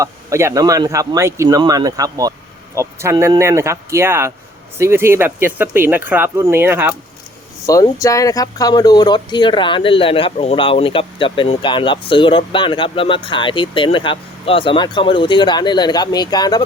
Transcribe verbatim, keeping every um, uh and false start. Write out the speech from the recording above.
ประหยัดน้ำมันครับ ไม่กินน้ำมันนะครับบอกออปชั่นแน่นๆนะครับ เกียร์ CVT แบบ เจ็ด สปีดนะครับ รุ่นนี้นะครับ สนใจนะครับเข้ามาดูรถที่ร้านได้เลยนะครับของเรานี่ครับจะเป็นการรับซื้อรถบ้านนะครับแล้วมาขายที่เต็นท์นะครับ ก็สามารถเข้ามาดูที่ร้านได้เลยนะครับ มีการรับ